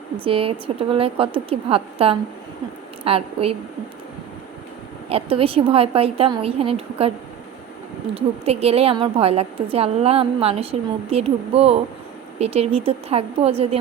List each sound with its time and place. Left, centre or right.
0.3 s a woman's voice: right
5.0 s a woman's voice: right
8.1 s a woman's voice: right